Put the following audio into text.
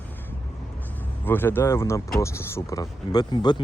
Виглядає вона просто супер.